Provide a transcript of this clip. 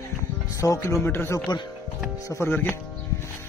100 kilometre से ऊपर सफ़र करके।